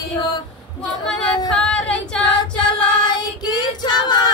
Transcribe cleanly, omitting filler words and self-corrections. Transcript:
हो। वह खर्चा चलाई की छवा।